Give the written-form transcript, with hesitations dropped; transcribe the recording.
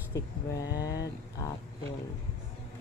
Stick bread, apple.